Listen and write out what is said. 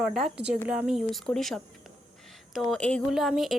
Product যেগুলো আমি use করি সব। তো এইগুলো আমি।